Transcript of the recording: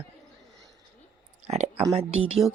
আর আমার দিদিও।